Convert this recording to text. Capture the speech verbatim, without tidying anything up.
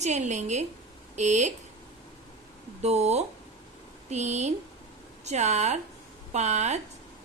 Chain लेंगे, एक, दो, तीन, चार, पाँच।